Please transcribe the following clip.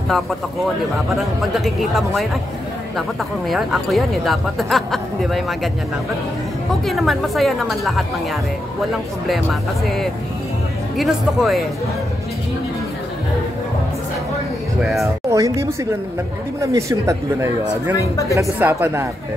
Dapat ako, di ba? Parang pag nakikita mo ngayon, ay, dapat ako ngayon, ako yan eh, dapat. Di ba, yung mga ganyan lang. But okay naman, masaya naman lahat nangyari. Walang problema kasi ginusto ko eh. Well, oh, hindi mo na-miss yung tatlo na yon, yung pinag-usapan natin.